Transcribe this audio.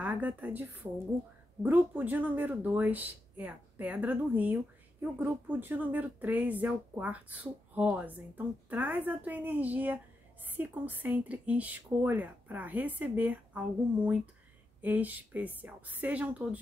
Ágata de fogo, grupo de número 2 é a pedra do rio e o grupo de número 3 é o quartzo rosa. Então traz a tua energia, se concentre e escolha para receber algo muito especial. Sejam todos